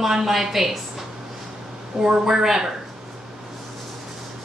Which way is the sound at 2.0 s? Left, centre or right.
Centre.